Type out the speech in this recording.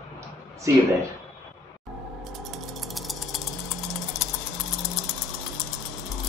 See you there.